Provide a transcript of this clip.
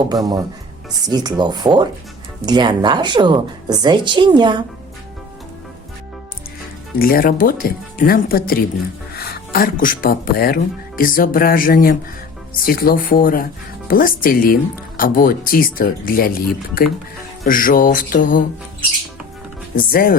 Робимо світлофор для нашого зайченя. Для роботи нам потрібно аркуш паперу із зображенням світлофора, пластилін або тісто для ліпки жовтого, зеленого.